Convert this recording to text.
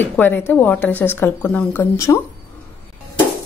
Require అయితే water వేసేసి కలుపుకుందాం ఇంకొంచెం.